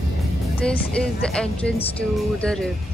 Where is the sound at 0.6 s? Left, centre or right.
Centre.